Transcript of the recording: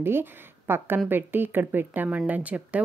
పక్కన పెట్టి ఇక్కడ పెట్టామండి అని చెప్తే.